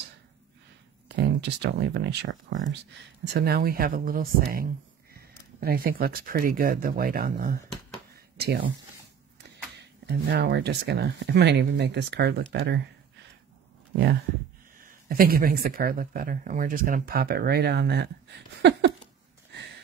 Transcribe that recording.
Okay, just don't leave any sharp corners. And so now we have a little saying that I think looks pretty good, the white on the teal. And now we're just gonna, it might even make this card look better. Yeah, I think it makes the card look better. And we're just gonna pop it right on that.